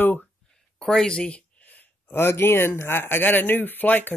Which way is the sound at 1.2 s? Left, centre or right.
Left.